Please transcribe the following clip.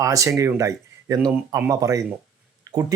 ആശങ്കയുണ്ടായി എന്നും അമ്മ പറയുന്നു. കുട്ടി.